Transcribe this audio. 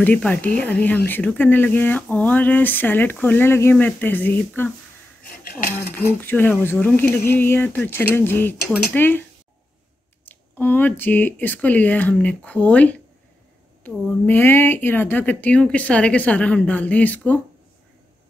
पूरी पार्टी अभी हम शुरू करने लगे हैं और सैलेड खोलने लगी हूँ मैं तहज़ीब का, और भूख जो है वो ज़ोरों की लगी हुई है। तो चलें जी खोलते हैं। और जी इसको लिया है हमने खोल, तो मैं इरादा करती हूँ कि सारे के सारा हम डाल दें इसको।